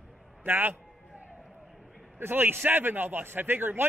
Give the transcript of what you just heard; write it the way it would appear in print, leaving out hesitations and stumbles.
Now, there's only 7 of us. I figured one